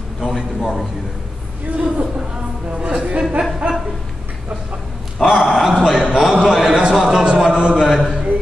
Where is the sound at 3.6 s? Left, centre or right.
Right.